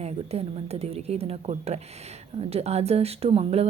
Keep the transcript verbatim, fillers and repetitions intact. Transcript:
ಆಗುತ್ತೆ ಹನುಮಂತ ದೇವರಿಗೆ ಇದನ್ನು ಕೊಟ್ಟರೆ. ಜ ಆದಷ್ಟು ಮಂಗಳವಾರ.